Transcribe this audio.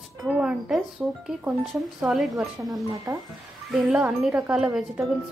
Strew అంటే సూప్కి కొంచెం solid version అనమాట. దీనిలో అన్ని రకాల వెజిటబుల్స్.